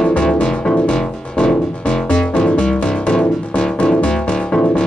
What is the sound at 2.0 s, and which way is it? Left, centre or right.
Music, left.